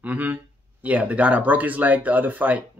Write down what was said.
Yeah, the guy that broke his leg the other fight.